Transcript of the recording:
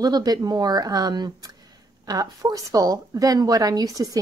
Little bit more forceful than what I'm used to seeing.